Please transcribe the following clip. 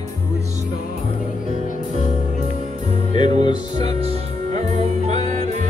With stars. It was such a romantic.